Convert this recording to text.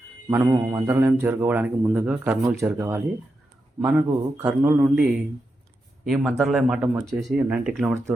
మనము మంత్రాలయం చేరుకోవడానికి ముందుగా కర్నూలు చేరుకోవాలి. మనకు కర్నూలు నుండి ఈ మంత్రాలయ మఠం వచ్చేసి 90 కిలోమీటర్స్.